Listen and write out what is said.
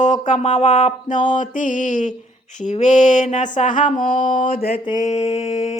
लोकमवाप्नोति शिवेन सह मोदते.